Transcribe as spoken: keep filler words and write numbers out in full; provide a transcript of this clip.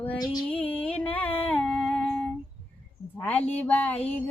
वईन झाली बाई.